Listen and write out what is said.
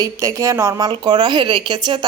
থেকে নর্মাল করা রেখেছে।